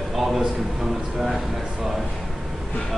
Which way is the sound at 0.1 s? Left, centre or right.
Centre.